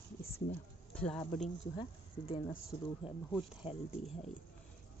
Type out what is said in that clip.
इसमें फ्लावरिंग जो है देना शुरू है, बहुत हेल्दी है ये।